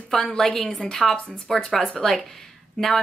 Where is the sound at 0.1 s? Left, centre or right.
Centre.